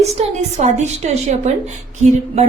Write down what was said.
आणि स्वादिष्ट अशी आपण खीर.